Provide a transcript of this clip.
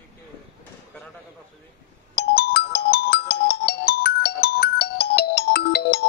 कर्नाटकात असू दे, आरक्षण आहे.